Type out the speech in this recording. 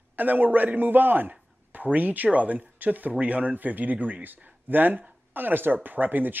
And then we're ready to move on. Preheat your oven to 350 degrees. Then I'm going to start prepping the